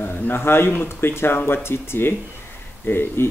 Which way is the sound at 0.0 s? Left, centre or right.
Left.